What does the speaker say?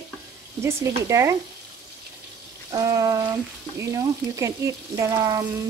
Just leave it there. You can eat dalam.